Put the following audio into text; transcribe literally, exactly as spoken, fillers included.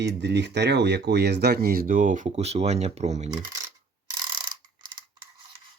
Від ліхтаря, у якого є здатність до фокусування променів.